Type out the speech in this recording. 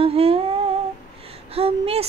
है। हमें।